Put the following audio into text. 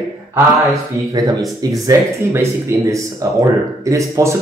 I speak Vietnamese. Exactly, basically in this order. It is possible.